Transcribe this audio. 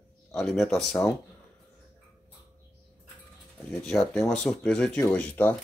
Alimentação. A gente já tem uma surpresa de hoje, tá?